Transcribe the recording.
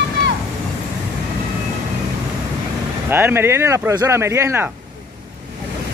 A ver, Meriena, la profesora Meriena.